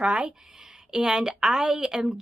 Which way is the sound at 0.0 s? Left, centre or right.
Right.